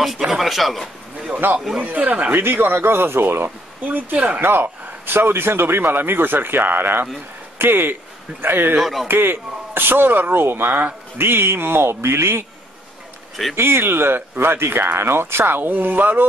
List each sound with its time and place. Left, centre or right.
0.3 s speech: centre
1.4 s a man's voice: right
1.8 s speech: right
2.3 s speech: right
3.4 s speech: right
4.4 s a man's voice: right
8.7 s speech: centre
9.0 s a man's voice: right
11.1 s speech: right
13.6 s a man's voice: right
15.0 s a man's voice: right